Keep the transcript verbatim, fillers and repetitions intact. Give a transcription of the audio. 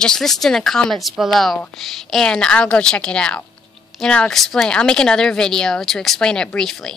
Just list in the comments below, and I'll go check it out. And I'll explain, I'll make another video to explain it briefly.